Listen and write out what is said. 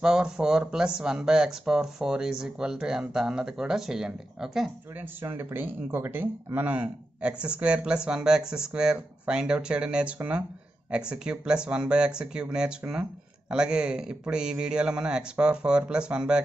Power 4 plus 1 by x power 4 is equal to ఎంత అన్నది కూడా చేయండి. ఓకే స్టూడెంట్స్, చూడండి, ఇప్పుడు ఇంకొకటి మనం x square plus 1 by x square find out చేయడం నేర్చుకున్నాం, x cube plus 1 by x cube నేర్చుకున్నాం. అలాగే ఇప్పుడు ఈ వీడియోలో మనం x power 4 plus 1 by